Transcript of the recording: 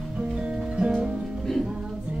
I'll